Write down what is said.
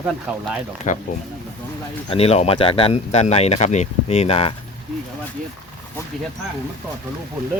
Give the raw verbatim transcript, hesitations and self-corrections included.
ท่านเข่าหลายดอก ครับผม สองไร่ อันนี้เราออกมาจากด้านด้านในนะครับนี่นี่นา ที่กับว่าเฮ็ดผมสิเฮ็ดทางมันตอดทะลุพุ่นเลย.